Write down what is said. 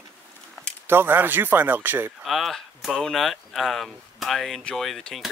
Dalton, how did you find Elkshape? Bow nut. I enjoy the tinker.